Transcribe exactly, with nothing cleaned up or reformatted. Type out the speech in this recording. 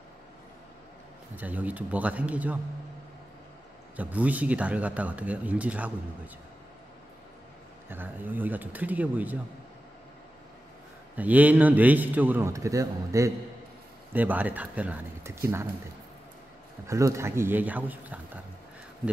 자, 여기 좀 뭐가 생기죠? 자, 무의식이 나를 갖다가 어떻게 인지를 하고 있는 거죠. 약간 여기가 좀 틀리게 보이죠? 얘는 뇌의식적으로는 어떻게 돼요? 어, 내, 내 말에 답변을 안 해. 듣긴 하는데. 별로 자기 얘기하고 싶지 않다는. 근데